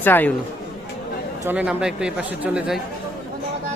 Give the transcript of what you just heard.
চাই উনি। চলেন আমরা একটু এই পাশে চলে যাই।